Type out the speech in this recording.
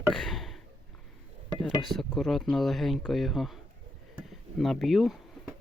Зараз акуратно, легенько його наб'ю.